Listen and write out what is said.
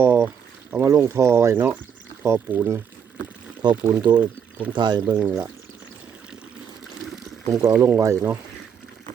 เอามาลงท่อไว้เนาะท่อปูน ท่อปูนตัวผมถ่ายเบิ่งนี่ล่ะ ผมก็เอาลงไว้เนาะ